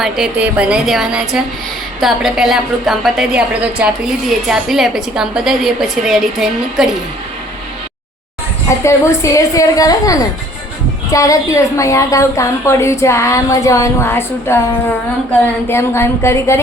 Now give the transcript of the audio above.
માટે તે બનાવી દેવાના છે. તો આપણે પહેલાં આપણું કામ પતાવી દઈએ. આપણે તો ચા પી લીધી, એ ચા પી લે પછી કામ પતાવી દઈએ, પછી રેડી થઈને નીકળીએ. અત્યારે બહુ શેર શેર કરે છે ને, 4 જ દિવસમાં યાર તારું કામ પડ્યું છે, આમાં જવાનું, આ શૂટ આમ કરવાનું, તેમ આમ કરી કરી.